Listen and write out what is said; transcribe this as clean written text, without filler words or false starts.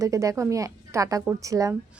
ওদেরকে দেখো আমি টাটা করছিলাম।